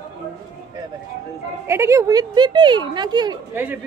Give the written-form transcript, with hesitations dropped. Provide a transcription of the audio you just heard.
এটা কি with BP নাকি?